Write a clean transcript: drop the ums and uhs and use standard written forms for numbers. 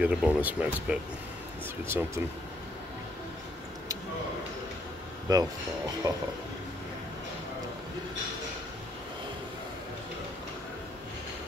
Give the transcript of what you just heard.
Get a bonus max bet. Let's get something. Bell. Oh.